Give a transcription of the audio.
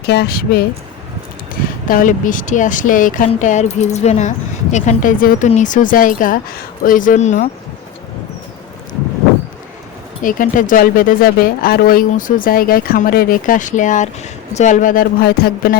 আসবে, তাহলে বৃষ্টি আসলে এখানটায় আর ভিজবে না। এখানটায় যেহেতু নিচু জায়গা, ওই জন্য এখানটায় জল বেঁধে যাবে। আর ওই উঁচু জায়গায় খামারে রেখে আসলে আর জল বাঁধার ভয় থাকবে না।